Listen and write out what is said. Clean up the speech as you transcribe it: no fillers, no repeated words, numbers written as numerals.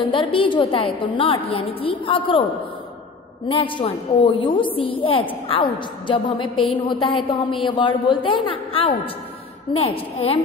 अंदर बीज होता है, तो नट यानी कि अखरोट। Next one OUCH, ouch. जब हमें पेन होता है तो हम ये वर्ड बोलते हैं ना, ouch. Next.